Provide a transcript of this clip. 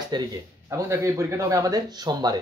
তারিখে। এবং দেখো এই পরীক্ষাটা হবে আমাদের সোমবারে।